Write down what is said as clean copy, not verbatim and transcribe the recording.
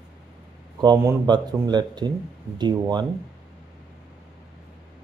Common bathroom latrine D1।